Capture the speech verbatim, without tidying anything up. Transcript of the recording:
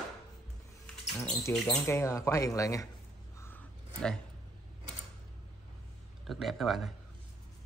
Đó, em chưa gắn cái khóa yên lại nha. Đây, rất đẹp các bạn ơi.